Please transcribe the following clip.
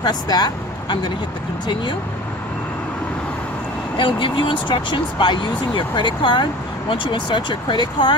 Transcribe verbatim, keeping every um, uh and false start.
Press that. I'm gonna hit the continue. It'll give you instructions by using your credit card. Once you insert your credit card,